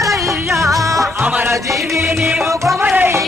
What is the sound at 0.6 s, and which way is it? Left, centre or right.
Music, right.